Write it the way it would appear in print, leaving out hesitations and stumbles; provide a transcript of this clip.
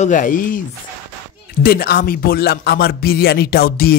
Guys. দেন আমি বললাম আমার বিরিয়ানিটাও দিয়ে।